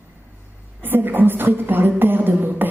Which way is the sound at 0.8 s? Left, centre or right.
Right.